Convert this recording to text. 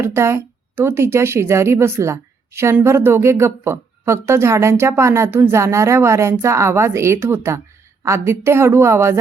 करताय? तो तिच्या शेजारी बसला. क्षणभर दोघे गप्प. फक्त झाडांच्या पानातून जाणाऱ्या वाऱ्याचा आवाज येत होता. आदित्य हळू आवाजात.